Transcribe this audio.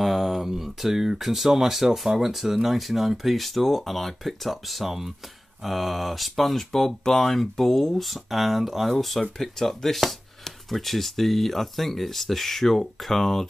To console myself, I went to the 99p store and I picked up some SpongeBob blind balls, and I also picked up this, which is the, I think it's the short card.